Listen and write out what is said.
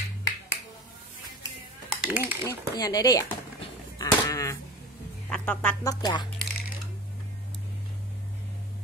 Ini punya Dede ya? Ah, tak tok tak tok ya.